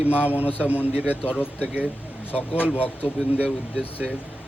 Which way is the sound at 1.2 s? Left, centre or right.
Left.